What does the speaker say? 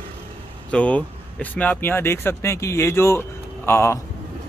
तो इसमें आप यहाँ देख सकते हैं कि ये जो